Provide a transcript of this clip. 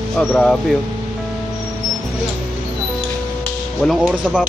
Ah, grabe oh. Walang oras na ba?